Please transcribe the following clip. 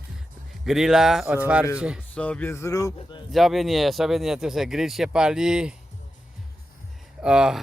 Grilla, otwarcie. Sobie zrób. Sobie nie, tu sobie grill się pali. O.